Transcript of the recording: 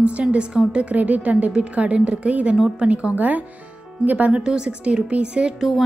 Instant discount, credit and debit கார்டுன்னு இருக்குது. இதை note பண்ணிக்கோங்க. இங்கே பாருங்கள், 260 ருபீஸு, 21.